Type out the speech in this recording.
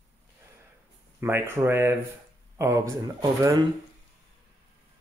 Microwave, hobs and oven.